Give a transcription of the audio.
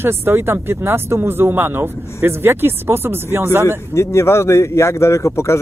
Stoi tam 15 muzułmanów, to jest w jakiś sposób związane. Nieważne, jak daleko pokaże.